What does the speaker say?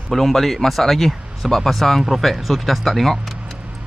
Belum balik masak lagi sebab pasang Profec. So kita start tengok.